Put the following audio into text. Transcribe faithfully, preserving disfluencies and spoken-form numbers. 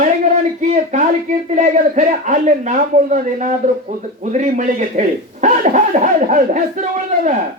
ಮಾಳಿಂಗರನ key ಕಾಲು ಕೀರ್ತಿಲಿ ಆಗ್ಯದ ಖರೆ, ಅಲ್ಲಿ ನಾಮ್ ಉಳ್ದದ ಏನಾದ್ರೂ ಕುದ್- ಕುದುರಿ ಮಳಿಗೆ ಅಂತ ಹೇಳಿ. ಹೌದ್ ಹೌದ್ ಹೌದ್ ಹೌದ್. ಹೆಸರು ಉಳ್ದದ.